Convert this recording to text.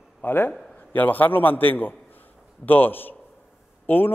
¿Vale? Y al bajar lo mantengo. 2, 1.